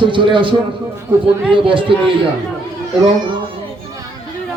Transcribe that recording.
চলে আসুন, কুপন দিয়ে বস্ত্র নিয়ে যান এবং।